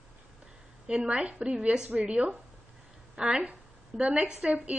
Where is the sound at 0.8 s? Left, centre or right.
Centre.